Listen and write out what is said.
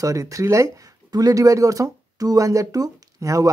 सरी, थ्रीलाई टूले डिभाइड गर्छौँ, 2 1 जा 2, यहाँ।